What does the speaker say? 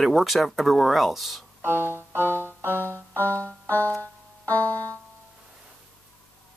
It works everywhere else.